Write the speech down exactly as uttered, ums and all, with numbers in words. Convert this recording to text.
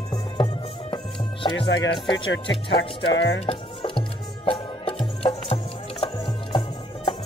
She's like a future TikTok star.